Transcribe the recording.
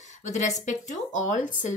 with respect to all